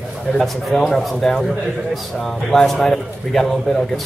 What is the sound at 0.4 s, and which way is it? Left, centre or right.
Speech, centre.